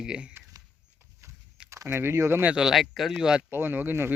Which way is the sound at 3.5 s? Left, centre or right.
Right.